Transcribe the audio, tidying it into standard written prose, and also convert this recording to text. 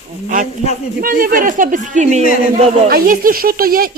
У мене виросла без хімії. А якщо що, то я.